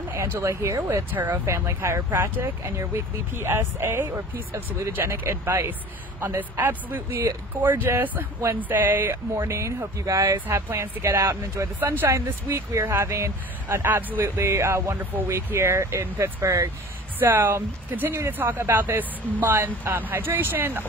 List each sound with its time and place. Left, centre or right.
0.4 s speech: right
1.1 s speech: right
1.4 s speech: right
9.4 s speech: right
10.5 s speech: right
11.8 s speech: right
17.2 s speech: right